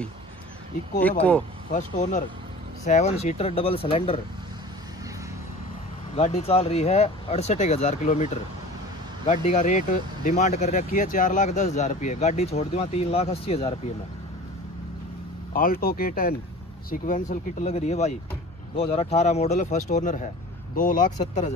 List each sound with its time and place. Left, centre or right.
1.7 s speech: left
6.1 s speech: centre
15.5 s speech: left